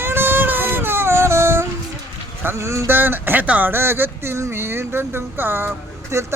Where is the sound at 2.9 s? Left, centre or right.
Right.